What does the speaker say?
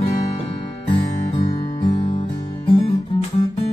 (no speech)